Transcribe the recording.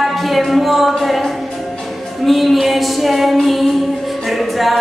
Takie młode, nim jesieni rdza.